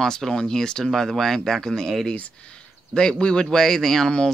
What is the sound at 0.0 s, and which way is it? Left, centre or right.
Speech, centre.